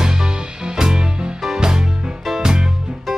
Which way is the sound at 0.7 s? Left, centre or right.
Centre.